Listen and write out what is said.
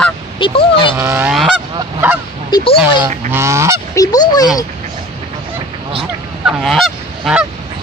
Big boy. Big boy. Big boy.